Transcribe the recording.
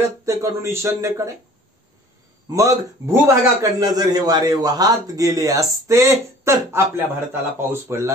नैऋत्यकडून ईशान्येकडे. मग भूभागाकडनं जर हे वारे वाहत गेले असते तर आपल्या भारताला पाऊस पडला.